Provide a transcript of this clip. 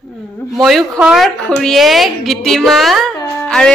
ময়ূখৰ খুৰীয়েক গীতিমা আৰু।